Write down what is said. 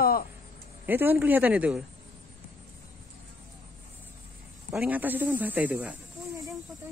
Itu kan kelihatan itu. Paling atas itu kan bata itu, Kak.